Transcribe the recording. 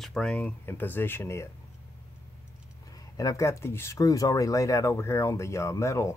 Spring and position it. And I've got the screws already laid out over here on the metal.